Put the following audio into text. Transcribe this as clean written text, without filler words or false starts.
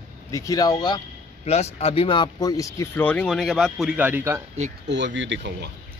दिख ही रहा होगा। प्लस अभी मैं आपको इसकी फ्लोरिंग होने के बाद पूरी गाड़ी का एक ओवरव्यू दिखाऊंगा।